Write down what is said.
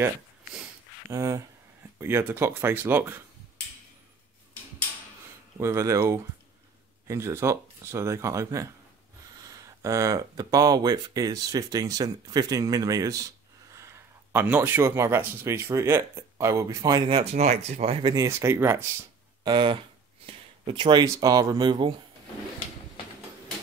Yet. You have the clock face lock with a little hinge at the top so they can't open it. The bar width is 15 millimeters. I'm not sure if my rats can squeeze through it yet. I will be finding out tonight if I have any escape rats. The trays are removable.